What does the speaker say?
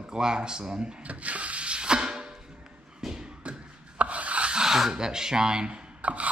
Glass then. Gives it that shine.